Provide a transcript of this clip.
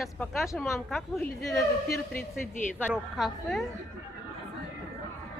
Сейчас покажем вам, как выглядит этот Пир 39. Рок-кафе.